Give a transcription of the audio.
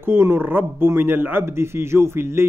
يكون الرب من العبد في جوف الليل.